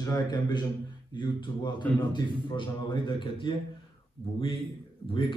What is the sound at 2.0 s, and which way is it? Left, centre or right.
A man's voice, centre.